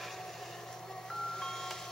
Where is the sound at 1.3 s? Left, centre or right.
Centre.